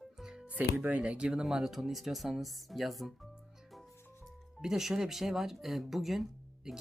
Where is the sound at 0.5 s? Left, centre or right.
Right.